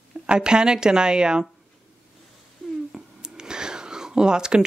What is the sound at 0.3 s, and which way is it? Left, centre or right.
A woman's voice, centre.